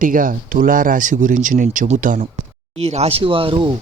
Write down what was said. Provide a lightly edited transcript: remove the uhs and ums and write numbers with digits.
తులారాశి గురించి నేను చెబుతాను. ఈ రాశి వారు.